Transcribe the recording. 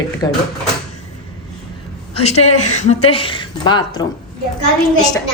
ಸೆಟ್ಗಳು ಅಷ್ಟೇ. ಮತ್ತು ಬಾತ್ರೂಮ್ ಇಷ್ಟೇ.